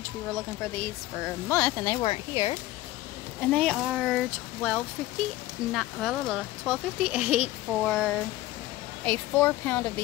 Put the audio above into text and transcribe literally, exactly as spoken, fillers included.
We were looking for these for a month and they weren't here. And they are twelve fifty, not twelve fifty-eight for a four pound of these.